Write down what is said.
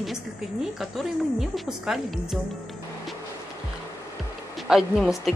Несколько дней, которые мы не выпускали видео. Одним из таких.